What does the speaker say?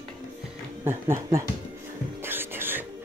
На, на, на. Держи, держи.